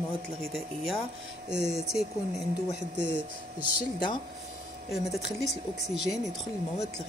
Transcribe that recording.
المواد الغذائية، تيكون عنده واحد الجلدة ما تتخليش الأكسجين يدخل المواد.